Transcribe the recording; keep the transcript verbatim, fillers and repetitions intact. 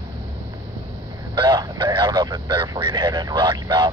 Well, I don't know if it's better for you to head into Rocky Mountain.